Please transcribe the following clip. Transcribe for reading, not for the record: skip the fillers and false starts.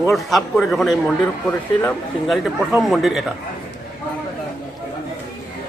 জঙ্গল সাফ করে যখন এই মন্দির করেছিলাম, সিঙ্গারিতে প্রথম মন্দির এটা।